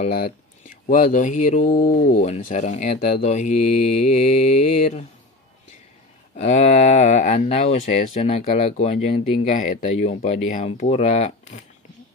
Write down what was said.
Wa zahirun sareng eta zahir anau saestuna kalakuan jeung tingkah eta yumpa dihampura.